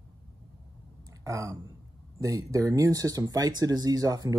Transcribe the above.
Their immune system fights the disease off into